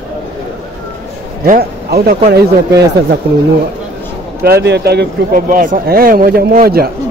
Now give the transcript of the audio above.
Yeah, hautakuwa na hizo pesa za kununua. Sasa nitaka kutupa bag. Moja moja.